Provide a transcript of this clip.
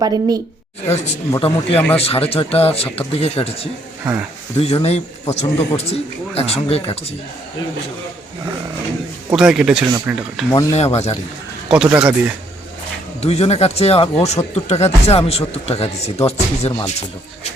পারেননি। মোটামুটি আমরা 6:30 7টার দিকে কেটেছি। হ্যাঁ। দুইজনেই পছন্দ করছি, একসঙ্গে কাটছি। কোথায় কেটেছিলেন আপনি টাকাটা? মন্নেয়া বাজারে। কত টাকা দিয়ে? দুইজনে কাটছে, আর ও 70 টাকা দিচ্ছে, আমি 70 টাকা দিচ্ছি। 10 পিসের মাল ছিল।